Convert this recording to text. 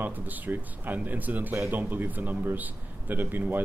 Out to the streets, and incidentally, I don't believe the numbers that have been widely.